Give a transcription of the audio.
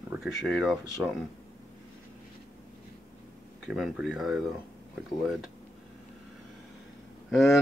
Ricocheted off of something. Came in pretty high though, like lead. And